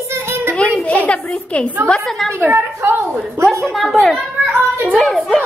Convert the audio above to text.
In the briefcase. No, what's the number? Figure out a code. What's the number? The number on the Wait.